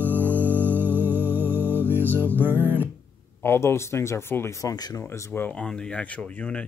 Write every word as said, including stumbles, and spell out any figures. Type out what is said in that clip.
All those things are fully functional as well on the actual unit.